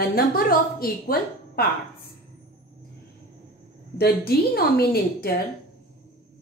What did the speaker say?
The number of equal parts. The denominator.